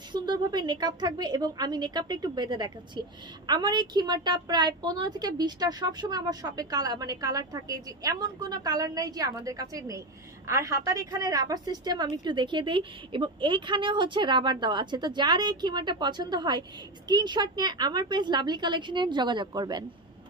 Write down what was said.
সুন্দরভাবে নেকাব থাকবে এবং আমি নেকাবটা একটু বেঁধে দেখাচ্ছি। আমার এই খিমারটা প্রায় 15 থেকে 20টা সবসময় আমার শপে কালার থাকে, যে এমন কোনো কালার নাই যে আমাদের কাছে নেই। আর হাতার এখানে রাবার সিস্টেম আমি একটু দেখিয়ে দেই, এবং এইখানেও হচ্ছে রাবার দেওয়া আছে। তো যার এই খিমারটা পছন্দ হয় স্ক্রিনশট নিয়ে আমার পেজ লাভলি কালেকশনে যোগাযোগ করবেন।